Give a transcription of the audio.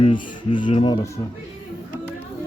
100-120 arası.